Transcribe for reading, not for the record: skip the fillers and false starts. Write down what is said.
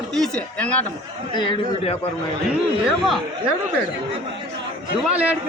తీసే ఎంగాటము. ఏడు బీడు వ్యాపారం. ఏమో ఏడు బేడు దువాలు ఏడు.